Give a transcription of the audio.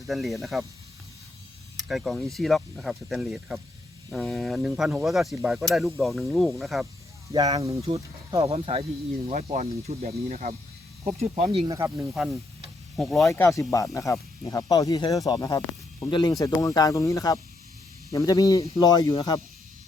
สแตนเลสนะครับ ไกกล่อง Easy Lock นะครับสแตนเลสครับ1,690 บาทก็ได้ลูกดอก 1 ลูกนะครับ ยาง 1 ชุด ท่อพร้อมสาย PE 100 ปอนด์1ชุดแบบนี้นะครับ ครบชุดพร้อมยิงนะครับ 1,690 บาทนะครับนี่ครับเป้าที่ใช้ทดสอบนะครับ ผมจะเล็งใส่ตรงกลางๆตรงนี้นะครับ เนี่ยมันจะมีรอยอยู่นะครับ